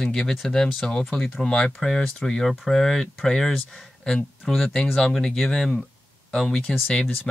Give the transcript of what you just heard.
And give it to them. So hopefully through my prayers, through your prayers, and through the things I'm going to give him, we can save this man.